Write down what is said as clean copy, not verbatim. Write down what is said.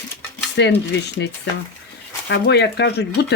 Сендвічниця. Або, як кажуть, бутер.